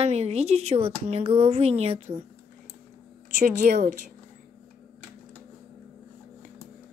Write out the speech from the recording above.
Сами видите, вот у меня головы нету. Что делать?